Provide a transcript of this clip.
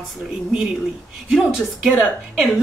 Counselor immediately. You don't just get up and